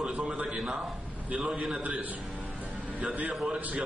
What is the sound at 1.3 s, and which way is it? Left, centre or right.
Speech, right.